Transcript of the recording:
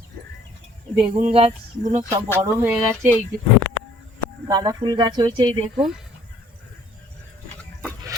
বেগুন গাছগুলো সব বড় হয়ে গেছে। এই গাঁদা ফুল গাছ হয়েছে, এই দেখুন।